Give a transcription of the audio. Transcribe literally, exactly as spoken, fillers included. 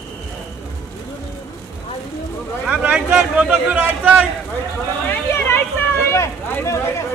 Ma'am, right side, both of you right side. Right side.